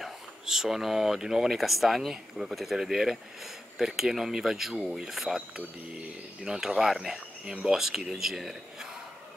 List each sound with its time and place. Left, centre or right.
0.0 s speech: centre
7.4 s speech: centre
7.7 s speech: centre